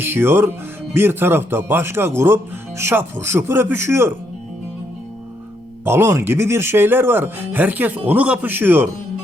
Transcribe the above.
Bir tarafta başka grup şapur şupur öpüşüyor. Balon gibi bir şeyler var. Herkes onu kapışıyor.